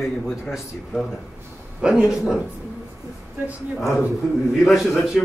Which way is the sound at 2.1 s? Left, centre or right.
Centre.